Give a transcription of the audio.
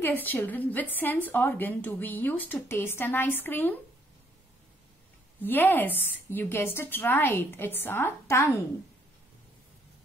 Guess, children, which sense organ do we use to taste an ice cream? Yes, you guessed it right. It's our tongue.